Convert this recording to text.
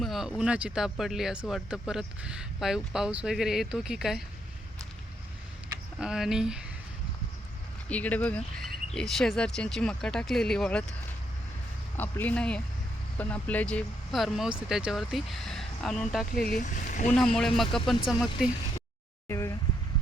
उन्हाची ताप पडली असं वाटतं. परत पाऊस वगैरे येतो की काय. आणि इकडे बघा, शेजारच्यांची मका टाकलेली वाळत, आपली नाही आहे पण आपल्या जे फार्म हाऊस आहे त्याच्यावरती आणून टाकलेली. उन्हामुळे मका पण चमकते. हे बघा.